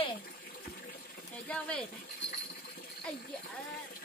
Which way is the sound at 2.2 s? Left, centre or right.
Left.